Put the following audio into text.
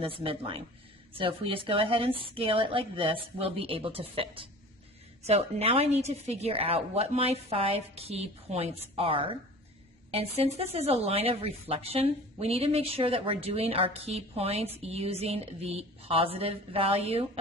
This midline. So if we just go ahead and scale it like this, we'll be able to fit. So now I need to figure out what my 5 key points are. And since this is a line of reflection, we need to make sure that we're doing our key points using the positive value.